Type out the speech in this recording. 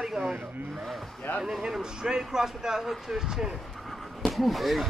Going. And then hit him straight across with that hook to his chin. There you